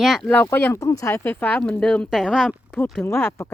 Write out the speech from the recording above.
เนี่ยเราก็ยังต้องใช้ไฟฟ้าเหมือนเดิม แต่ว่าพูดถึงว่าปก